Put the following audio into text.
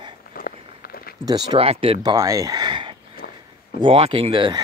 Distracted by walking the